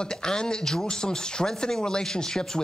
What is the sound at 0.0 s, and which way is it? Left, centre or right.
Speech, centre.